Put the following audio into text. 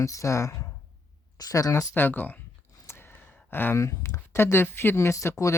2014. Wtedy w firmie Securex.